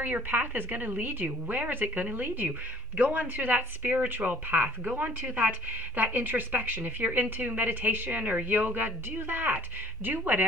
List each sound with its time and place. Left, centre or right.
0.0 s a woman's voice: right